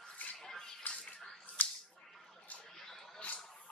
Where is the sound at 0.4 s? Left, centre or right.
Centre.